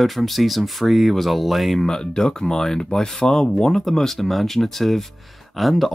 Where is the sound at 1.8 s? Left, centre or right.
Centre.